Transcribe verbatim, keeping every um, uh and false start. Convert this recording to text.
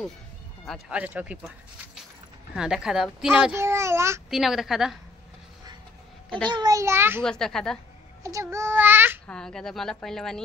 अच्छा अच्छा चौकी पर। हाँ, देखा दा तीन तीन देखा दा, बुआ से देखा दा। हाँ, गदा माला पहनले बानी।